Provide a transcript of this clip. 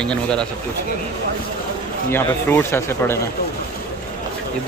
बैंगन वगैरह सब कुछ। यहाँ पे फ्रूट्स ऐसे पड़े हुए हैं। ये।